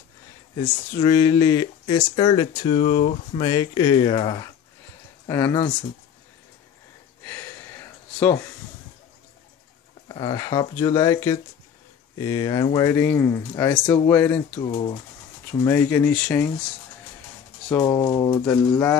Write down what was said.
It's early to make an announcement. So I hope you like it. I'm waiting. I still waiting to make any change. So the last.